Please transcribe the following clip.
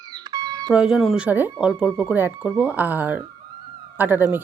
প্রয়োজন অনুসারে অল্প অল্প করে অ্যাড করব আর আটাটা মেখে।